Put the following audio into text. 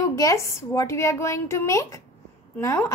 You guess what we are going to make? Now